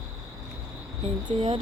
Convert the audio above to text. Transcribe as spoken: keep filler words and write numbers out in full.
Interior.